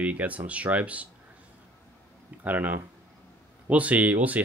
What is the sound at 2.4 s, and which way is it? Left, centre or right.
Speech, right.